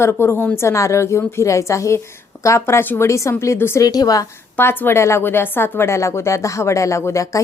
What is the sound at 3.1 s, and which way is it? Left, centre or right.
Speech, left.